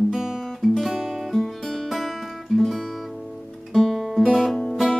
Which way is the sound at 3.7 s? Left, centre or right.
Centre.